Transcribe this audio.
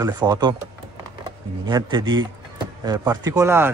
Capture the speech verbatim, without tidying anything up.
Le foto, quindi niente di eh, particolare.